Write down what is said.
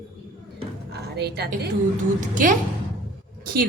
আর এটা একটু দুধকে ক্ষীর।